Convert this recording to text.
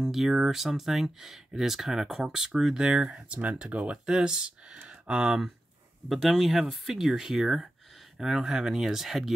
Gear or something. It is kind of corkscrewed there. It's meant to go with this. But then we have a figure here, and I don't have any of his headgear.